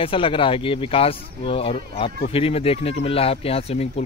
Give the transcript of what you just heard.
ऐसा लग रहा है कि ये विकास और आपको फ्री में देखने को मिल रहा है, आपके यहाँ स्विमिंग पूल।